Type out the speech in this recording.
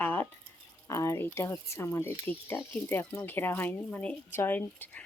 ছাদ, আর এটা হচ্ছে আমাদের দিকটা, কিন্তু এখনও ঘেরা হয়নি, মানে জয়েন্ট।